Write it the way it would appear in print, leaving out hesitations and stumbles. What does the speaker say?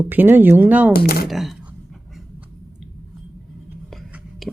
높이는 6 나옵니다.